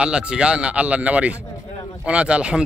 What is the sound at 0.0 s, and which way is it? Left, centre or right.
A man's voice, centre.